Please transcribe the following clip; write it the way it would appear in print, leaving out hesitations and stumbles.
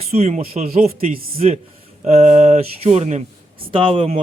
Фіксуємо, що жовтий з чорним ставимо.